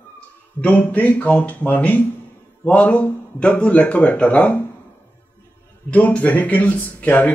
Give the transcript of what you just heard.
Don't they count money? వారు డబ్బు లెక్క పెట్టరా? Don't vehicles carry